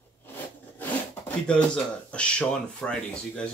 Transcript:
He does a show on Fridays. You guys